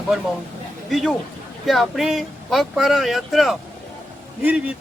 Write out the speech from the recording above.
આભાર માનું છું. બીજું કે આપણી પગપાળા યાત્રા.